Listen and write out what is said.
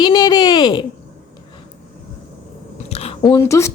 নেড়ে। 29।